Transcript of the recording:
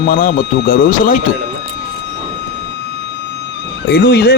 ಸನ್ಮಾನ ಮತ್ತು ಗೌರವಿಸಲಾಯಿತು. ಇನ್ನು ಇದೇ.